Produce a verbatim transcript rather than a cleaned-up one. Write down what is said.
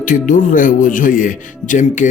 દૂર રહેવું જોઈએ, જેમ કે.